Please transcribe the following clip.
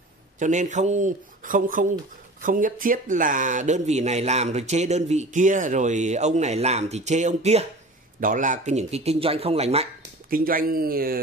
Cho nên không nhất thiết là đơn vị này làm rồi chê đơn vị kia, rồi ông này làm thì chê ông kia. Đó là những cái kinh doanh không lành mạnh, kinh doanh.